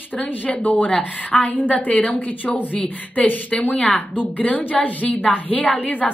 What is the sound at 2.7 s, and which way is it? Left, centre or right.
Speech, left.